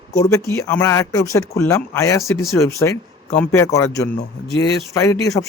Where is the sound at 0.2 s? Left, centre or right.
Centre.